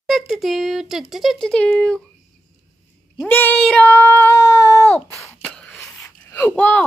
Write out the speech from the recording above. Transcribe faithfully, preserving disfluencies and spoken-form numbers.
Do do do do do do do. Needle! Whoa!